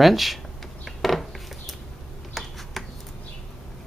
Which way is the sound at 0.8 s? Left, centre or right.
Centre.